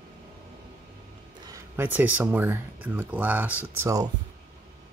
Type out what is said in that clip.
Might say somewhere in the glass itself.